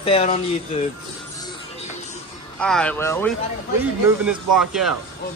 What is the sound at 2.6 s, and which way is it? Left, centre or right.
Speech, centre.